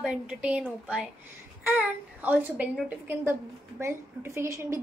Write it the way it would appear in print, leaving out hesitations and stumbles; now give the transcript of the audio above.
Entertain हो पाए। And also bell notification भी।